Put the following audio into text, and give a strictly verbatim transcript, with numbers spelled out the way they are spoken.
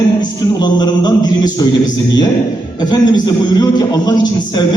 En üstün olanlarından birini söyle bize diye. Efendimiz de buyuruyor ki Allah için sevmek.